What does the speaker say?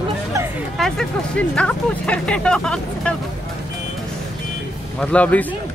ऐसे क्वेश्चन ना पूछा करो आप सब। मतलब अभी।